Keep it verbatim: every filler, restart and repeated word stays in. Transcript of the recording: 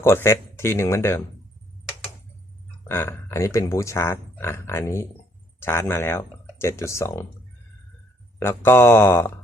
กดเซตทีหนึ่งเหมือนเดิม อ่า อันนี้เป็น boost charge อ่ะ อันนี้ชาร์จมาแล้ว เจ็ดจุดสอง แล้วก็